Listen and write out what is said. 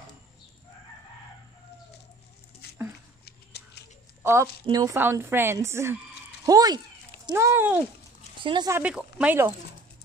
Of newfound friends. Huy! No! Sinasabi ko, Milo.